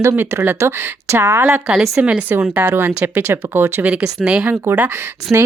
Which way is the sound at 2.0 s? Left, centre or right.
Centre.